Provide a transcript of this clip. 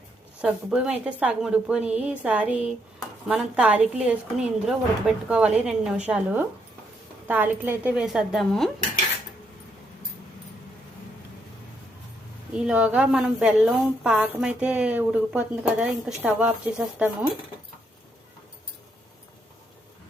సగ్గుబియ్యం అయితే సగం ఉడికిపోయి ఈసారి మనం తాలికలు వేసుకుని ఇందులో ఉడకబెట్టుకోవాలి 2 నిమిషాలు. తాలికలు అయితే వేసేద్దాము. ఈలోగా మనం బెల్లం పాకం అయితే ఉడికిపోతుంది కదా, ఇంకా స్టవ్ ఆఫ్ చేసేస్తాము.